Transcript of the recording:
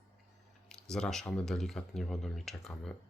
Zraszamy delikatnie wodą i czekamy.